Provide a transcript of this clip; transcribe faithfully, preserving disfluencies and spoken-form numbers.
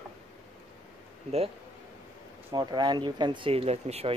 the motor, and you can see, let me show you.